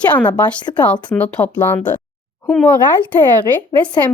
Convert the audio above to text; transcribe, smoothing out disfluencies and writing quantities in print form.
İki ana başlık altında toplandı: Humoral teori ve.